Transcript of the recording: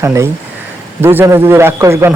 নেই। দুইজনে যদি রাক্ষসগণ।